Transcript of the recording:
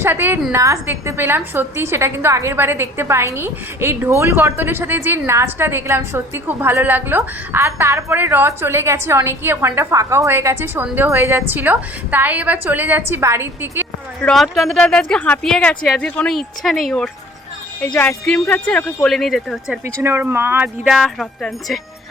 সাথে নাচ দেখতে পেলাম, সত্যি সেটা কিন্তু আগের বারে দেখতে পাইনি। এই ঢোল করতলের সাথে যে নাচটা দেখলাম সত্যি খুব ভালো লাগলো। আর তারপরে রথ চলে গেছে অনেকেই, ওখানটা ফাঁকাও হয়ে গেছে, সন্ধে হয়ে যাচ্ছিল, তাই এবার চলে যাচ্ছি বাড়ির দিকে। রথ টানতে টানতে আজকে হাঁপিয়ে গেছে, আজকে কোনো ইচ্ছা নেই ওর। এই যে আইসক্রিম খাচ্ছে আর ওকে কোলে নিয়ে যেতে হচ্ছে, আর পিছনে ওর মা দিদা রথ টানছে।